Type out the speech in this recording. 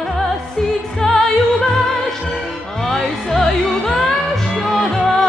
Simt că iubești, hai să iubești odată.